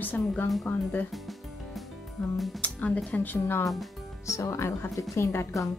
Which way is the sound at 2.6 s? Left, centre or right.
Left.